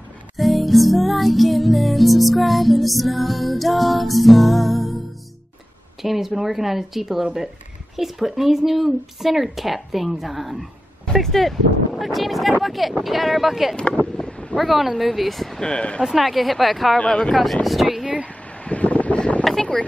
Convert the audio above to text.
Thanks for liking and subscribing to Snow Dogs Vlogs. Jamie's been working on his Jeep a little bit. He's putting these new center cap things on. Fixed it. Look, Jamie's got a bucket. You got our bucket. We're going to the movies. Let's not get hit by a car while we're crossing the street here. I think we're